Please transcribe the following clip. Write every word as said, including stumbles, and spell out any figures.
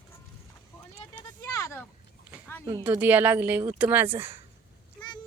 दूध या लागले उत माझं.